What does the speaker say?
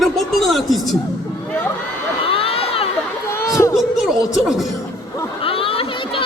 이런 뻔뻔한 아티스트. 속은 걸 어쩌라고요?